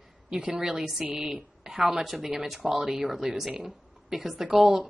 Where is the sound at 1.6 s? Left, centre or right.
Centre.